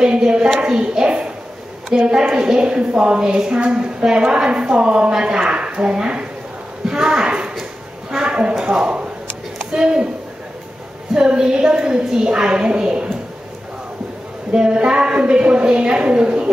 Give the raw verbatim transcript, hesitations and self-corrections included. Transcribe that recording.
เป็น delta G F delta G F คือ formation แปลว่ามันฟอร์มมาจากอะไรนะ ธาตุ ธาตุองค์ประกอบ ซึ่ง เทอมนี้ก็คือ G I นั่นเอง Delta คุณไปทวนเองนะครูขี้